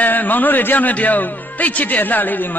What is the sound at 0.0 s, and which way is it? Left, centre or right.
A man's voice, left.